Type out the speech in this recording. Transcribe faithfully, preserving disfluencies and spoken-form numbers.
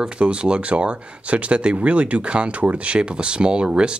Those lugs are, such that they really do contour to the shape of a smaller wrist.